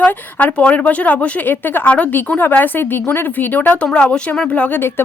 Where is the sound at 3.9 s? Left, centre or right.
Centre.